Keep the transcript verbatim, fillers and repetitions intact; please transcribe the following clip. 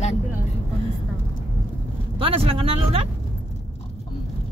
Tuwa na silang anan lulan?